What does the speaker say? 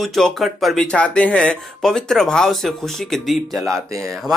चौखट पर बिछाते हैं, पवित्र भाव से खुशी के दीप जलाते हैं।